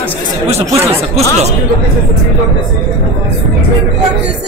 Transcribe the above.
पूछ लो सर, पूछ लो।